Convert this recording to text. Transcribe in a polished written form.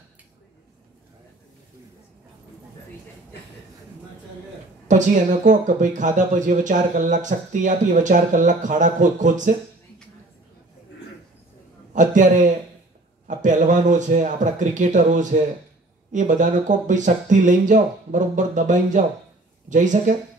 પછી એને કહો કે ભાઈ ખાધા પછી હવે 4 કલાક શક્તિ આપી, હવે 4 કલાક ખાડા ખોદશે. અત્યારે આ પહેલવાનો છે, આપણા ક્રિકેટરો છે, એ બધાને કહો કે ભાઈ શક્તિ લઈને જાઓ, બરોબર દબાઈને જાઓ, જઈ શકે?